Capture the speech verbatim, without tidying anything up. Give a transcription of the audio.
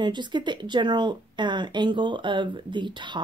Just get the general uh, angle of the top.